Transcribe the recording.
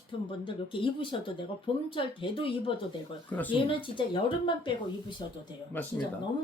싶은 분들 이렇게 입으셔도 되고 봄철 대도 입어도 되고 그렇습니다. 얘는 진짜 여름만 빼고 입으셔도 돼요. 맞습니다. 진짜 너무.